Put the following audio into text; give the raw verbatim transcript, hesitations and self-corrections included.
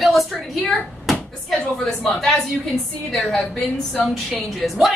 Illustrated here, the schedule for this month. As you can see, there have been some changes. What